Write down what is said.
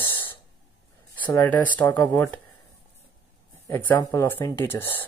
So let us talk about example of integers.